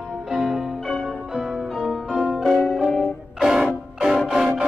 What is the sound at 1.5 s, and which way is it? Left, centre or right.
Music, centre.